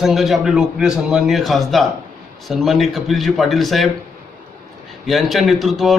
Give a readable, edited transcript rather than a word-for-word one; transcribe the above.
संघाचे आपले लोकप्रिय सन्माननीय खासदार सन्माननीय कपिलजी पाटील साहेब यांच्या नेतृत्वावर.